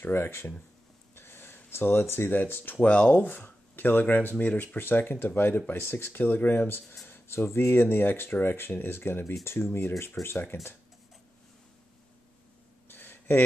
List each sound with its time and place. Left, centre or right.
0.0 s speech: left
2.8 s speech: left
6.2 s speech: left
7.1 s speech: left
12.9 s a sound: left